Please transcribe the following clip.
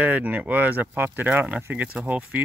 And it was, I popped it out and I think it's a whole feed.